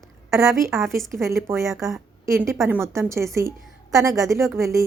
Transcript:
రవి ఆఫీస్కి వెళ్ళిపోయాక ఇంటి పని మొత్తం చేసి తన గదిలోకి వెళ్ళి.